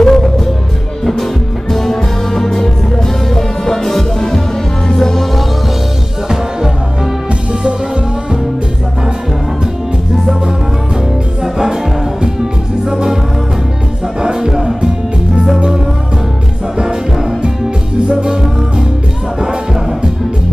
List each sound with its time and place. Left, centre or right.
0.0 s music: centre
1.7 s music: centre
11.5 s music: centre
14.2 s music: right
18.0 s music: right